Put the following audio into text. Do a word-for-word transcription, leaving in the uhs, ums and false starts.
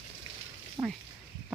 โอ้ย